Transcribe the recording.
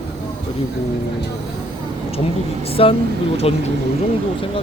그리고 전북 익산, 그리고 전주 뭐 이 정도 생각.